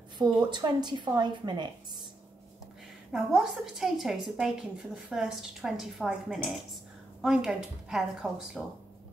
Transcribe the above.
for 25 minutes. Now, whilst the potatoes are baking for the first 25 minutes, I'm going to prepare the coleslaw.